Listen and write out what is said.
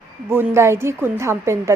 บุญใดที่คุณทำเป็นประ